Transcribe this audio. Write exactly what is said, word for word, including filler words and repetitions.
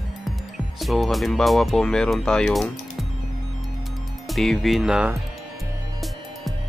So halimbawa po, meron tayong T V na.